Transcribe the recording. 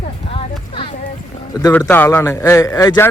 ഇത് ഇവിടുത്തെ ആളാണ്.